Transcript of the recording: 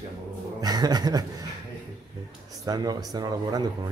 Stanno lavorando con un